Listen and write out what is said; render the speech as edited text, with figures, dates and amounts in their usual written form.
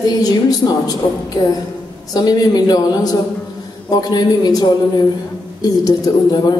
Det är jul snart och som i Mumindalen så vaknar ju Mumintrollen ur idet och undrar var.